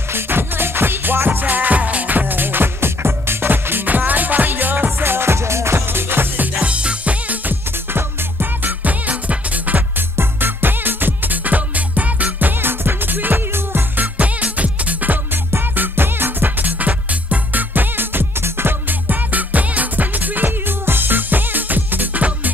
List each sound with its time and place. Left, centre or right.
0.1 s music: right
6.4 s music: right
7.9 s music: right
10.1 s music: right
15.5 s music: right